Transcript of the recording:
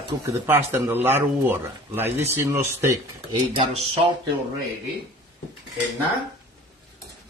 Cook the pasta in a lot of water, like this in no stick. You got salt already, and now.